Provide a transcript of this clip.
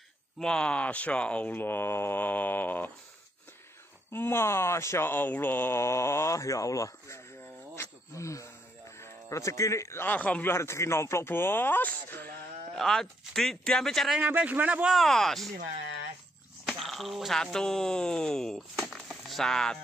Masya Allah. Masya Allah, ya Allah. Rezeki ini, alhamdulillah rezeki nomplok, Bos. Diambil caranya ngambil gimana, Bos? Ini, Mas. Satu. Satu.